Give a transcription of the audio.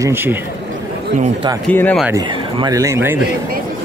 A gente não tá aqui, né, Mari? A Mari lembra ainda?